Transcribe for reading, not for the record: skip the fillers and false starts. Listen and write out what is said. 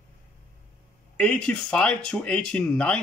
85 to 89.